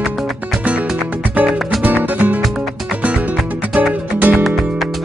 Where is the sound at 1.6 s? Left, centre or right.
Centre.